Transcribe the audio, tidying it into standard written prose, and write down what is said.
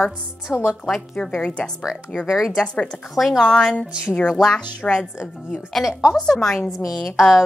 Starts to look like you're very desperate. You're very desperate to cling on to your last shreds of youth. And it also reminds me of